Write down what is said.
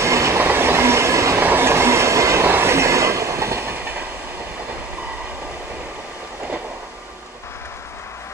(no speech)